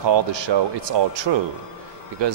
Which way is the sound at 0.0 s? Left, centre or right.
Right.